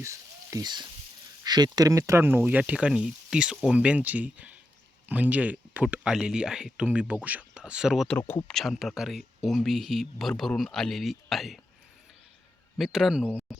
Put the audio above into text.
30. शेतकरी मित्रांनो, या ठिकाणी 30 ओंब्यांची म्हणजे फूट आलेली आहे. तुम्ही बघू शकता, सर्वत्र खूप छान प्रकारे ओंबी ही भरभरून आलेली आहे मित्रांनो.